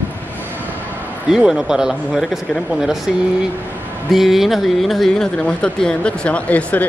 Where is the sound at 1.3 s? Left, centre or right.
Centre.